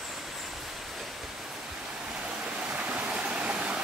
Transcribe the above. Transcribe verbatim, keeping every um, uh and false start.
(no speech)